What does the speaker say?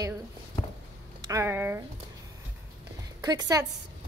Our quick sets.